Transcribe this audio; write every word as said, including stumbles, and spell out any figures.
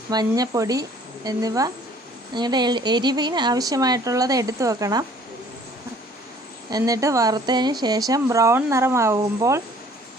മഞ്ഞൾപ്പൊടി എന്നിവ നിങ്ങളുടെ എരിവിന് ആവശ്യമായിട്ടുള്ളത് എടുത്തു വെക്കണം. എന്നിട്ട് വറുത്തതിന് ശേഷം ബ്രൗൺ നിറമാകുമ്പോൾ.